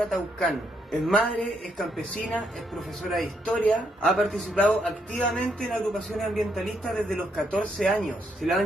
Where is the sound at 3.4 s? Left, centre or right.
Left.